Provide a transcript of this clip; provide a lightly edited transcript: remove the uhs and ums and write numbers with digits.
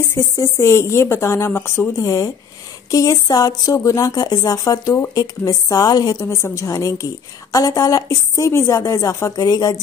इस हिस्से से ये बताना मकसूद है कि ये 700 गुना का इजाफ़ा तो एक मिसाल है तुम्हें समझाने की। अल्लाह ताला इससे भी ज़्यादा इजाफ़ा करेगा।